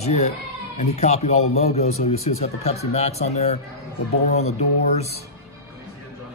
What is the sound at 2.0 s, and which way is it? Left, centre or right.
Speech, centre.